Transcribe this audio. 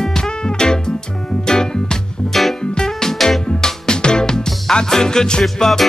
I took a trip up.